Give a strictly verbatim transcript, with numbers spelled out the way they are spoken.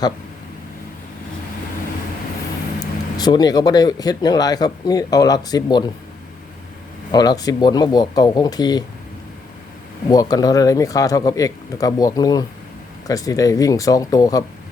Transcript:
ครับ สูตรนี้ก็บ่ได้เฮ็ดหยังหลายครับมีเอาหลักสิบบน เอาหลักสิบบนมาบวกเก่าคงที บวกกันเท่าไรมีค่าเท่ากับ x แล้วก็บวกหนึ่งก็สิได้วิ่งสองตัวครับ